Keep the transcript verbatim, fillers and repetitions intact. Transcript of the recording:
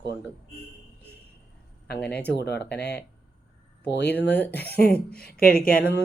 കൊണ്ട് അങ്ങനെ ചൂടോടക്കനെ പോയിരുന്ന് കഴിക്കാനൊന്നും.